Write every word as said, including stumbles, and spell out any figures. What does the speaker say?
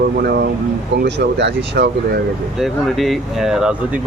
মানে উম, কংগ্রেস সভাপতি আশিস শাহকে দেখা গেছে। দেখুন, এটি আহ, রাজনৈতিক।